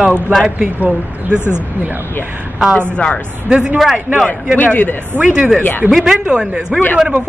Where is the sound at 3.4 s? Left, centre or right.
Centre.